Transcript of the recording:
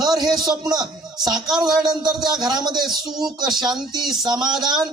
घर हे स्वप्न साकार झाल्यानंतर त्या घरामध्ये सुख, शांती, समाधान.